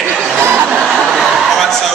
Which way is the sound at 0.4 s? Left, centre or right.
Right.